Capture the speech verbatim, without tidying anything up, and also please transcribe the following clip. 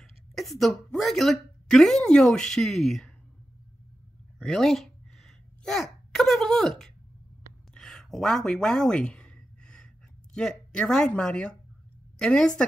It's the regular green Yoshi. Really? Yeah, come have a look. Wowie, wowie. Yeah, you're right, Mario. It is the